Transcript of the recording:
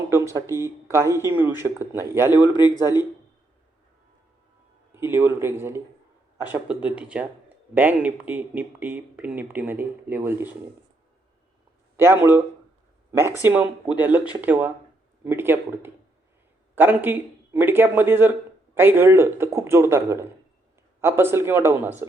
टर्मसाठी काहीही मिळू शकत नाही. या लेवल ब्रेक झाली, ही लेवल ब्रेक झाली. अशा पद्धतीच्या bank Nifty, Nifty, fin निफ्टीमध्ये level दिसून येते. त्यामुळं मॅक्सिमम उद्या लक्ष ठेवा मिडकॅपवरती, कारण की मिडकॅपमध्ये जर काही घडलं तर खूप जोरदार घडेल, अप असेल किंवा डाऊन असेल.